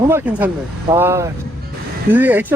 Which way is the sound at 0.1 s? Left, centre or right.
Centre.